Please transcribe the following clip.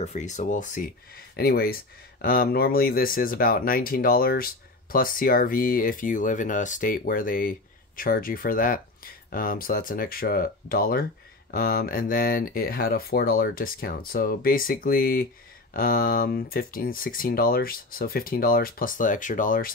Free, so we'll see. Anyways, normally this is about $19 plus CRV if you live in a state where they charge you for that. So that's an extra dollar. And then it had a $4 discount. So basically $15, $16. So $15 plus the extra dollar.